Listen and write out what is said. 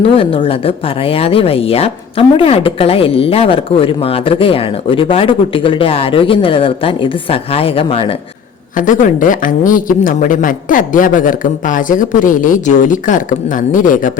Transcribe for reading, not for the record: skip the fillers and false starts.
എന്നുള്ളത് പറയാതെ വയ്യ. നമ്മുടെ അടുക്കള എല്ലാവർക്കും ഒരു മാതൃകയാണ്. ഒരുപാട് കുട്ടികളുടെ ആരോഗ്യം നിലനിർത്താൻ ഇത് സഹായകമാണ്. അതുകൊണ്ട് അങ്ങേക്കും നമ്മുടെ മറ്റ് അധ്യാപകർക്കും പാചകപ്പുരയിലെ ജോലിക്കാർക്കും നന്ദി രേഖപ്പെടുത്തുന്നു.